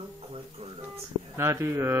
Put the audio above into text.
Not quite grown-ups yet. Nadia.